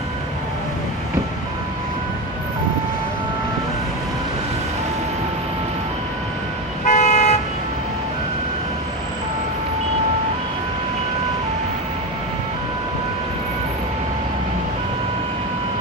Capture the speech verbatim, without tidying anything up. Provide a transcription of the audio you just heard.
(no speech)